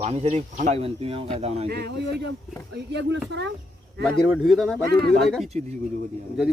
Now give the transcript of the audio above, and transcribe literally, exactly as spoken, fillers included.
আমি সেদিন লাগবেন, তুমি আমাকে দাও না। হ্যাঁ, ওই ওই ওই ইয়েগুলো সরাও। বাদির উপর ঢুকে দাও না, বাদির ঢুকে দাও এটা। কিছু দিয়ে দেবো। যদি।